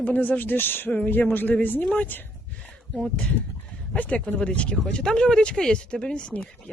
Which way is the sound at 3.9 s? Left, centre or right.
Left.